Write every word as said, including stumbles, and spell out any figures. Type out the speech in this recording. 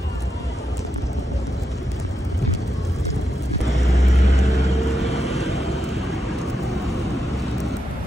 (no speech)